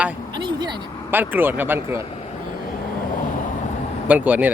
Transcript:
อันนี้อยู่ที่ไหนเนี่ย บ้านกรวดครับบ้านกรวด บ้านกรวดนี่แหละ.